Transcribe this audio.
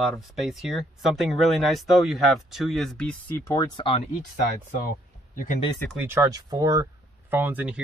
Lot of space here. Something really nice though, you have two USB-C ports on each side, so you can basically charge 4 phones in here.